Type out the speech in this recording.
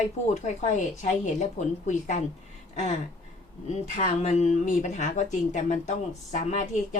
ๆพูด ค่อยๆ ใช้เหตุและผลคุยกัน ทางมันมีปัญหาก็จริง แต่มันต้องสามารถที่จะ